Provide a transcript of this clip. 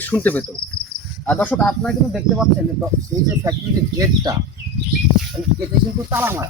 শুনতে পেত। আর দর্শক, আপনারা কিন্তু দেখতে পাচ্ছেন এই যে ফ্যাক্টরির যে গেটটা, এই গেটে কিন্তু তালা মারা।